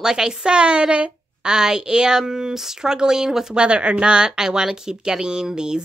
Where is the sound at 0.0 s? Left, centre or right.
Centre.